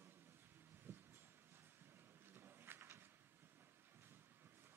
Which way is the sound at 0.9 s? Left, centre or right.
Right.